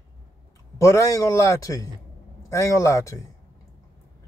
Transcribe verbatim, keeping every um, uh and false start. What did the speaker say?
But I ain't gonna lie to you. I ain't gonna lie to you.